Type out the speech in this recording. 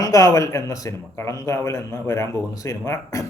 കളങ്കാവൽ എന്ന സിനിമ, കളങ്കാവൽ എന്ന വരാൻ പോകുന്ന സിനിമ.